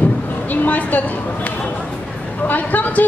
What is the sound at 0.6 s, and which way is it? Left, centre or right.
Speech, left.